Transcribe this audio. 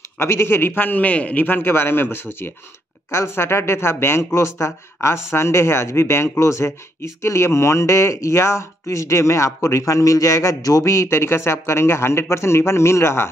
अभी देखिए रिफंड के बारे में सोचिए, कल सैटरडे था, बैंक क्लोज था, आज संडे है, आज भी बैंक क्लोज है। इसके लिए मंडे या ट्यूसडे में आपको रिफंड मिल जाएगा। जो भी तरीका से आप करेंगे 100% रिफंड मिल रहा है।